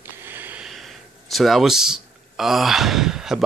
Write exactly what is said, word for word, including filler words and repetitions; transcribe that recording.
So that was uh, about.